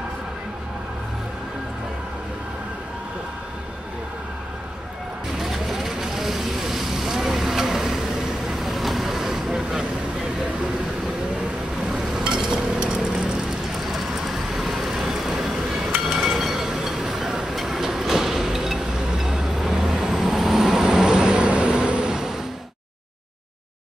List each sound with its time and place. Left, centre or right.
5.4 s vehicle: centre
11.9 s a sound: centre
13.7 s vehicle: centre
16.1 s train: centre; by 22.1 s right
22.1 s vehicle: centre